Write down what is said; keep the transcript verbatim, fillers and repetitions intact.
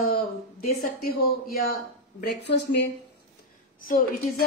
दे सकते हो या ब्रेकफास्ट में। So it is.